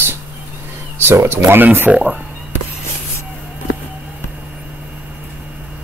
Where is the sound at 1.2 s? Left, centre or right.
Right.